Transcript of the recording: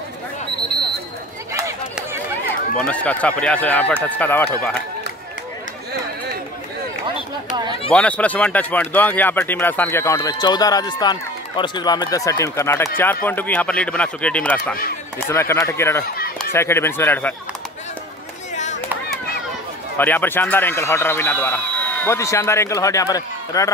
Bonus का अच्छा प्रयास है, यहाँ पर टच का दावा ठोका है। Bonus plus 1 touch point, 2 अंक यहाँ पर टीम राजस्थान के अकाउंट में। 14 राजस्थान और उसके जवाब में 10 है टीम कर्नाटक। 4 पॉइंटों की यहाँ पर लीड बना चुकी है टीम राजस्थान। इस समय कर्नाटक के रेडर छह के डिफेंस में रेड है और यहाँ पर शानदार एंकल होल्ड रवीना द्वारा, बहुत ही शानदार एंकल होल्ड यहाँ पर रेडर।